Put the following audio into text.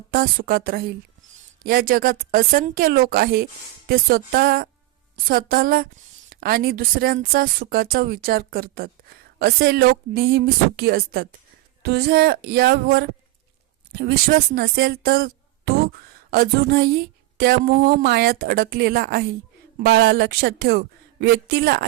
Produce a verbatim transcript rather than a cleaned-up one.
सुखात राहील. या जगात असंख्य लोक आहे, ते स्वतः स्वतःला आणि दुसऱ्यांचा सुखाचा विचार करतात. असे लोक नेहमी सुखी असतात. तुझा यावर विश्वास नसेल तर तू अजूनही त्या मोहमायात अडकलेला आहे. बाळा, लक्षात ठेव, व्यक्तीला.